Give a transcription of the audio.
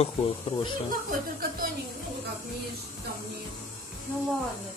Плохое, хорошее. Неплохой, только тоненький, ну как, не там не. Ну ладно.